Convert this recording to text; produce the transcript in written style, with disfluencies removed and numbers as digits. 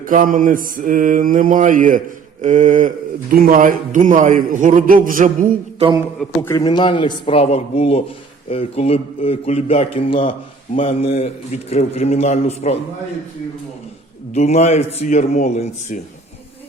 Кам'янець немає. Дунаїв, Городок вже був, там по кримінальних справах було, коли Кулібякін на мене відкрив кримінальну справу. Дунаївці, Ярмолинці.